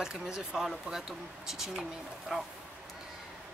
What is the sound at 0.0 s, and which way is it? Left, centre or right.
Speech, centre.